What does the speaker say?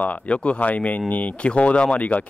よく背面に気泡だまりが。